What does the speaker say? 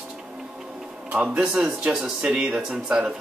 This is just a city that's inside of